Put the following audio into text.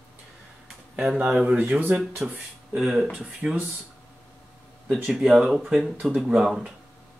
And I will use it to fuse the GPIO pin to the ground.